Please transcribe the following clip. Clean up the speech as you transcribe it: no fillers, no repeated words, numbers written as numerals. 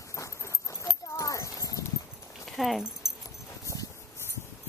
The dark. Okay.